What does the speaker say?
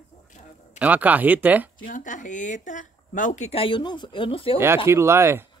É uma carreta, é? Tinha uma carreta, mas o que caiu, não, eu não sei o É aquilo lá, é?